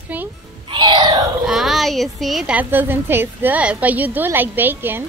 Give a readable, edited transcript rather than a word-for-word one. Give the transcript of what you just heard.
Cream? Ah, you see, that doesn't taste good. But you do like bacon.